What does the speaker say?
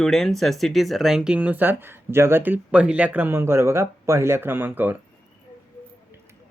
Students cities रँकिंगनुसार जगातील पहिल्या क्रमांकावर, बघा, पहिल्या क्रमांकावर.